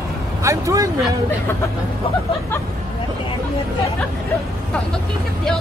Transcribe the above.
I'm doing well. เมื่อกี้เดียว.